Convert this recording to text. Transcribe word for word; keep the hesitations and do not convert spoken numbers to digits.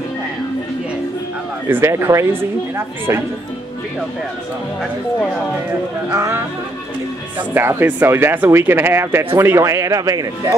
Pounds. Yes, I lost Is that crazy? And I feel, so you I just feel better. I just feel better. Uh-huh. Stop it. So that's a week and a half. That twenty gonna add up, ain't it?